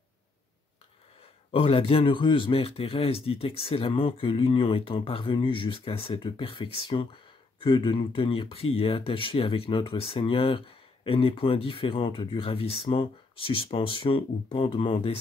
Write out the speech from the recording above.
Or la bienheureuse Mère Thérèse dit excellemment que l'union étant parvenue jusqu'à cette perfection, que de nous tenir pris et attachés avec notre Seigneur, elle n'est point différente du ravissement, suspension ou pendement des